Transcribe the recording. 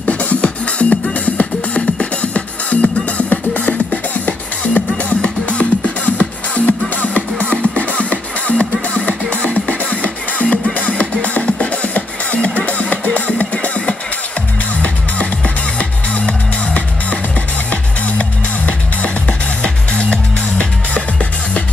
(no speech)